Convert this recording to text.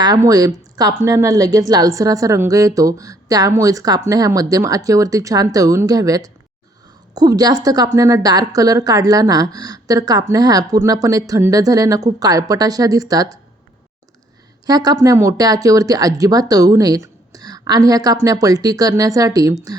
त्यामुळे कापण्यांना लगेच लालसर असा रंग येतो. त्यामुळेच कापण्या ह्या मध्यम आचेवरती छान तळून घ्याव्यात. खूप जास्त कापण्यांना डार्क कलर काढला ना तर कापण्या ह्या पूर्णपणे थंड झाल्यानं खूप काळपट अशा दिसतात. ह्या कापण्या मोठ्या आचेवरती अजिबात तळू नयेत आणि ह्या कापण्या पलटी करण्यासाठी.